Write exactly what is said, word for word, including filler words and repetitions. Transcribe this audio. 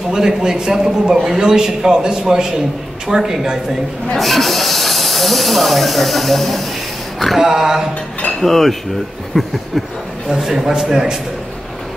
Politically acceptable, but we really should call this motion twerking, I think. It looks a lot like twerking, doesn't it? Uh, Oh, shit. Let's see, what's next?